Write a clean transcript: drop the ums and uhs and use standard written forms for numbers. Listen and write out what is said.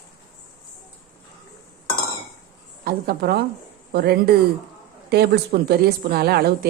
அதுக்கப்புறம் ஒரு 2 table spoon பெரிய ஸ்பூனால் அளவு.